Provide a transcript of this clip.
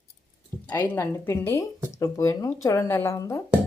అయిందండి పిండి రుబ్బును. చూడండి ఎలా ఉందో.